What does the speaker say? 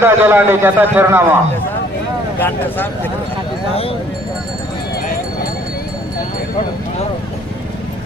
అండి జత చిరునామా.